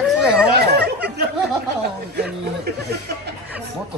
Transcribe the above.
そうやろ。本当に。もっと。